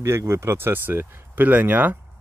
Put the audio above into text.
Biegły procesy pylenia.